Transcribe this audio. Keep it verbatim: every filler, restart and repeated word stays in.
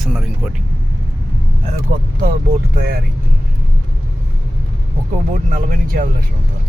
చేస్తున్నారు ఇంకోటి. అది కొత్త బోటు తయారీ. ఒక్కో బోటు నలభై నుంచి యాభై లక్షలు ఉంటుంది.